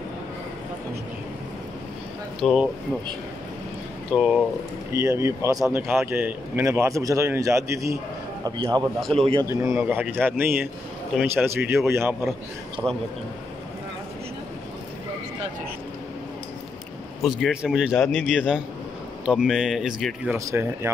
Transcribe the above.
तो ये अभी आगा साहब ने कहा कि मैंने बाहर से पूछा था, इन्होंने इजाज़त दी थी, अब यहाँ पर दाखिल हो गया तो इन्होंने कहा कि इजाज़त नहीं है। तो मैं इंशाअल्लाह इस वीडियो को यहाँ पर ख़त्म करता हूँ। उस गेट से मुझे इजाज़त नहीं दिया था, तो अब मैं इस गेट की तरफ से यहाँ।